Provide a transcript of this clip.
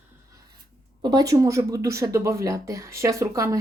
Побачу, може, буду ще додавати. Зараз руками.